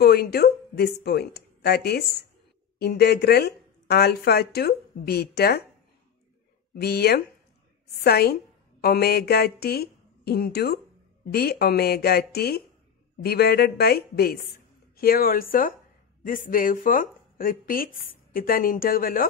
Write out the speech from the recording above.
point to this point, that is integral alpha to beta Vm sin omega t into d omega t divided by base. Here also this waveform repeats with an interval of